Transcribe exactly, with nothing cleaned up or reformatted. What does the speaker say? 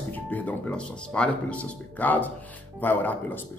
Pedir perdão pelas suas falhas, pelos seus pecados, vai orar pelas pessoas.